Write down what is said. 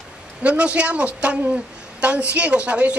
No seamos tan ciegos a veces.